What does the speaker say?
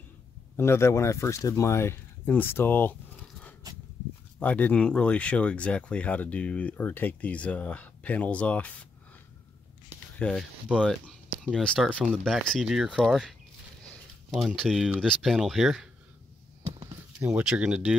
I know that when I first did my install, I didn't really show exactly how to do or take these panels off. Okay, but you're gonna start from the back seat of your car onto this panel here. And what you're gonna do